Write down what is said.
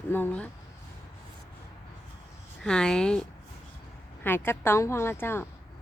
โมงละ หายกั๊ดต๊องพ่องละเจ้า